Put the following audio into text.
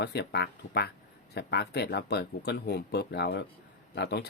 เสียบปลั๊กถูกปะเสียบปลั๊กเสร็จเราเปิด Google Home ปุ๊บแล้วเราต้อง